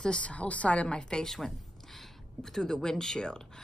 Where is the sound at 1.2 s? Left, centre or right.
Centre.